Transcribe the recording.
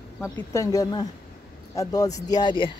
Uma pitanga na a dose diária.